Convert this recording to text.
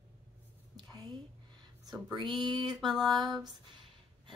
Okay, so breathe, my loves.